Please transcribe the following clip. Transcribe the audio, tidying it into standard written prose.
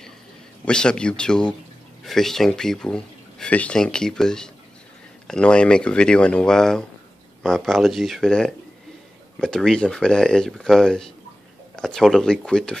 What's up, YouTube? Fish tank people, fish tank keepers. I know I ain't make a video in a while. My apologies for that. But the reason for that is because I totally quit the